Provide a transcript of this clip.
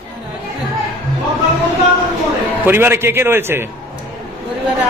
পরিবারে কে কে রয়েছে? পরিবারে।